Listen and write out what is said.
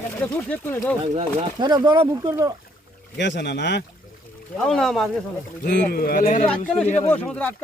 গেছে না না? না, মাছ গেছে না। আটকালো সেটা বস।